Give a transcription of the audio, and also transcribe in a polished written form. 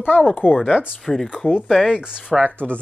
Power cord. That's pretty cool. Thanks, Fractal.